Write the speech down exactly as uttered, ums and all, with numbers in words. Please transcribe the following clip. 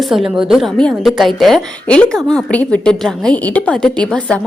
சொல்லும்போது ரம்யா வந்து கைத்தை இழுக்காம அப்படியே விட்டுடுறாங்க. இது பார்த்து தீபா செம.